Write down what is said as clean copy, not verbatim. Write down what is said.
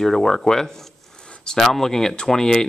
To work with. So now I'm looking at 28.